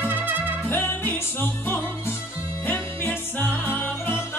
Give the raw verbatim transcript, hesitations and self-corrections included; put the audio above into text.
De mis ojos empieza a brotar.